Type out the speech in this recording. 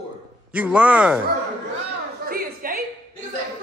You lying. She escaped?